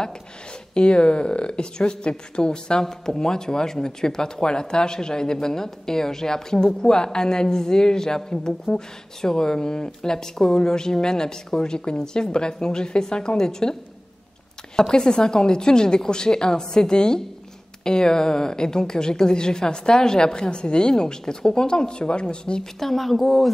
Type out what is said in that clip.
Et si tu veux, c'était plutôt simple pour moi, tu vois, je me tuais pas trop à la tâche et j'avais des bonnes notes. Et j'ai appris beaucoup à analyser, j'ai appris beaucoup sur la psychologie humaine, la psychologie cognitive. Bref, donc j'ai fait 5 ans d'études. Après ces 5 ans d'études, j'ai décroché un CDI. Et donc j'ai fait un stage et après un CDI, donc j'étais trop contente, tu vois. Je me suis dit, putain Margot,